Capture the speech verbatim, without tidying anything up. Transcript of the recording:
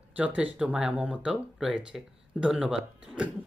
যথেষ্ট মায়া মমতাও রয়েছে। ধন্যবাদ।